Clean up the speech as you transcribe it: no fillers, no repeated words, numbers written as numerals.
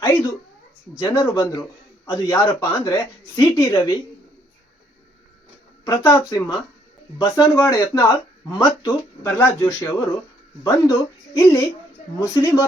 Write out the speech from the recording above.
5 ಜನರು ಬಂದರು. ಅದು ಯಾರಪ್ಪ ಅಂದ್ರೆ CT Ravi, Pratap Simha, Basanagouda Yatnal ಮತ್ತು ಪ್ರಹ್ಲಾದ್ ಜೋಶಿ ಅವರು ಬಂದು ಇಲ್ಲಿ ಮುಸ್ಲಿಮರ.